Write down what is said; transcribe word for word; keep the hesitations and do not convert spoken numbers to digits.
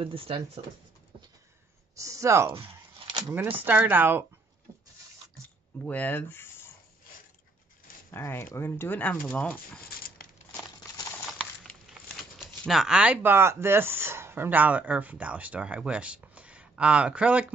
With the stencils. So I'm gonna start out with, all right, we're gonna do an envelope. Now I bought this from Dollar, or from Dollar Store, I wish. Uh, acrylic